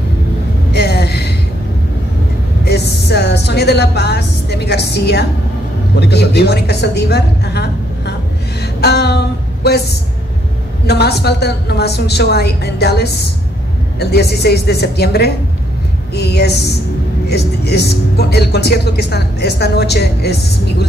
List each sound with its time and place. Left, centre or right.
0.7 s a sound: left
2.6 s speech: left
8.8 s female singing: left
10.9 s speech: left